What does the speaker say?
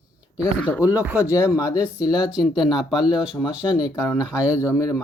ঠিক আছে, তো উল্লেখ্য যে মাদের সিলা চিনতে না পারলেও সমস্যা নেই, কারণ হায়ে জমির।